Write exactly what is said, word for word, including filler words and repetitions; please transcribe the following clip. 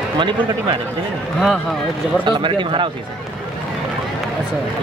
मणिपुर का टीम आ रही है। हाँ हाँ, एक जबरदस्त। मेरा टीम हारा उसी से। अच्छा।